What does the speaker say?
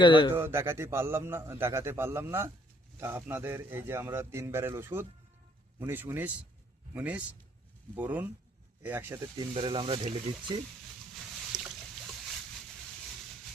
হয়তো দেখাতে পারলাম না। তা আপনাদের এই যে আমরা 3 ব্যারেল ওষুধ 19 19 19 বরুণ, এই একসাথে 3 ব্যারেল আমরা ঢেলে দিচ্ছি।